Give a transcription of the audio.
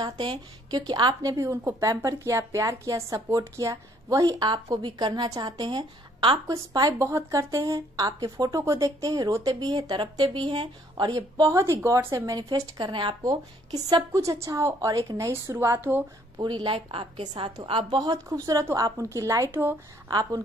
चाहते हैं, क्योंकि आपने भी उनको पैम्पर किया, प्यार किया, सपोर्ट किया, वही आपको भी करना चाहते हैं। आपको स्पाई बहुत करते हैं, आपके फोटो को देखते हैं, रोते भी हैं, तड़पते भी हैं और ये बहुत ही गॉड से मैनिफेस्ट कर रहे हैं आपको कि सब कुछ अच्छा हो और एक नई शुरुआत हो, पूरी लाइफ आपके साथ हो। आप बहुत खूबसूरत हो, आप उनकी लाइट हो, आप उन।